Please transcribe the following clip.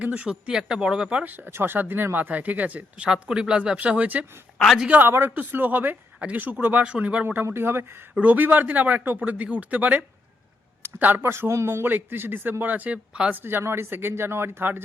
কিন্তু সত্যি একটা বড় ব্যাপার 6-7 দিনের মাথায়, ঠিক আছে। তো 7 কোটি প্লাস ব্যবসা হয়েছে। আজকে আবার একটু স্লো হবে, আজকে শুক্রবার, শনিবার মোটামুটি হবে, রবিবার দিন আবার একটা ওপরের দিকে উঠতে পারে। তারপর সোম মঙ্গল 31শে ডিসেম্বর আছে, 1 জানুয়ারি, 2 জানুয়ারি, 3।